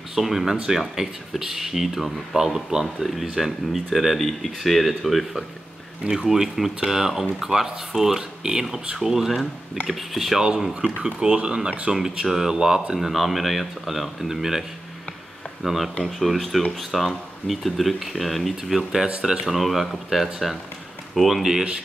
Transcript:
Sommige mensen gaan echt verschieten van bepaalde planten. Jullie zijn niet ready. Ik zweer het, hoor fuck. Nu goed, ik moet om 12:45 op school zijn. Ik heb speciaal zo'n groep gekozen, dat ik zo'n beetje laat in de namiddag had. Allee, in de middag. Dan kon ik zo rustig opstaan. Niet te druk, niet te veel tijdstress van oh, ga ik op tijd zijn. Gewoon die eerste